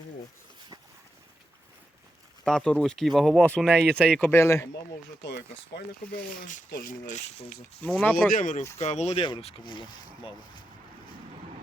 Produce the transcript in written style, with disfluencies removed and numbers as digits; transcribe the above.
Тато руський ваговоз у неї цієї кобили. А мама вже то якась файна кобила, теж не знаю, що там за. Ну, вона Володимирівська була мама.